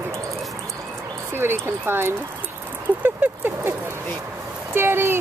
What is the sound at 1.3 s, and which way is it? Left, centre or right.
Speech, right.